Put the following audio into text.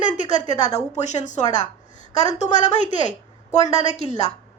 विनंती करते दादा, उपोषण सोडा, कारण तुम्हाला माहिती आहे कोंढाणा किल्ला.